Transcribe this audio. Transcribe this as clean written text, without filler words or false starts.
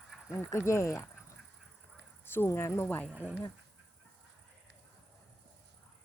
มันก็แย่อะ สู้งานบ่ไหวอะไรเงี้ย